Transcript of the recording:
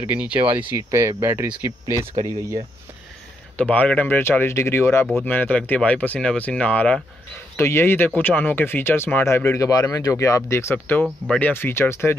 के नीचे वाली सीट पे बैटरी इसकी प्लेस करी गई है। तो बाहर का टेम्परेचर 40 डिग्री हो रहा है, बहुत मेहनत लगती है भाई, पसीना पसीना आ रहा है। तो यही थे कुछ अनोखे feature smart hybrid के बारे में जो कि आप देख सकते हो, बढ़िया फीचर्स थे।